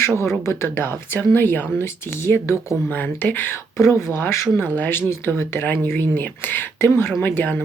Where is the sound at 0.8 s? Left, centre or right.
Left.